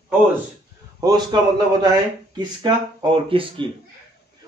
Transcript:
होज, होज का मतलब होता है किसका और किसकी।